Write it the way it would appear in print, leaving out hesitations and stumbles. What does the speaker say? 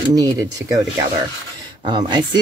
needed to go together. I see.